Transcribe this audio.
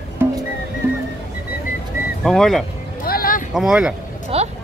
¿Cómo baila? Hola. ¿Cómo baila? ¿Oh?